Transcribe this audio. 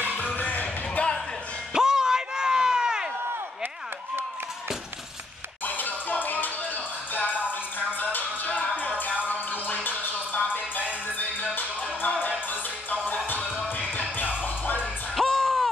You got this. Pull, Ivan! Yeah. Pull!